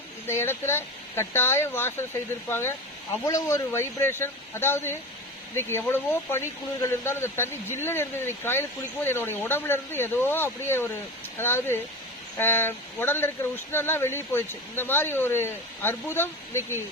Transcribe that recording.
இந்த இடத்துல கட்டாயம் வாசம் செய்திருப்பாங்க. அவ்வளவு ஒரு வைப்ரேஷன். அதாவது இன்னைக்கு எவ்வளவோ பனி குளிர்கள் இருந்தாலும் இந்த தண்ணி ஜில்லுன்னு இருந்து இன்னைக்கு காலையில் குளிக்கும் போது என்னுடைய உடம்புல இருந்து ஏதோ அப்படியே ஒரு, அதாவது உடல்ல இருக்கிற உஷ்ணம்லாம் வெளியே போயிடுச்சு. இந்த மாதிரி ஒரு அற்புதம் இன்னைக்கு.